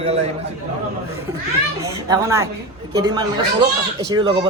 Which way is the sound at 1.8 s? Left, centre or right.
Centre.